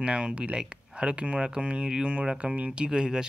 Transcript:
Now be like Haruki Murakami, Ryu Murakami, Keigo Higashi.